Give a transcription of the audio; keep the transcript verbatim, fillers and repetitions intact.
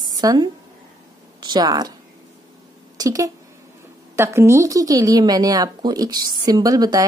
संचार। ठीक है, तकनीकी के लिए मैंने आपको एक सिंबल बताया।